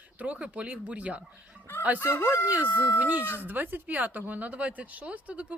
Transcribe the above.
Трохи поліг бур'ян. А сьогодні в ніч з 25 на 26.